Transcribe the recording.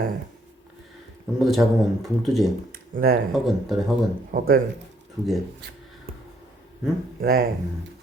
0보다 작으면 붕 뜨지? 네. 허근, 따라 허근. 허근. 두 개. 응? 네.